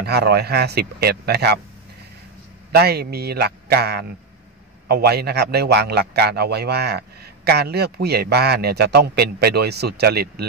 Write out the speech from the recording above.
2551 นะครับ ได้มีหลักการ เอาไว้นะครับได้วางหลักการเอาไว้ว่าการเลือกผู้ใหญ่บ้านเนี่ยจะต้องเป็นไปโดยสุจริต